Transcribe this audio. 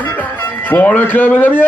Pour le club d'Amiens.